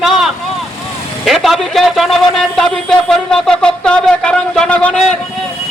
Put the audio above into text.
না, এ দাবিকে জনগণের দাবিতে পরিণত করতে হবে, কারণ জনগণের।